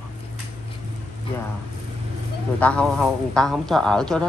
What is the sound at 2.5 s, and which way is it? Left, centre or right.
A woman's voice, centre.